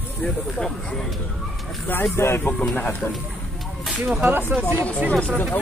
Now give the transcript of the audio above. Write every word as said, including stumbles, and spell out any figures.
ده هيفك من الناحية الثانية. سيبه خلاص، سيبه سيبه.